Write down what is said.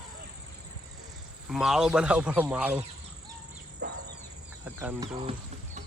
માળો બનાવવો પડે, માળો કાકાને તો.